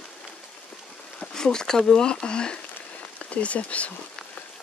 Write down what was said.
Furtka była, ale ktoś zepsuł.